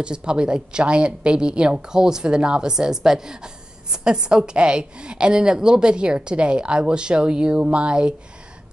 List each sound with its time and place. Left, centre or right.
0.0 s a woman's voice: centre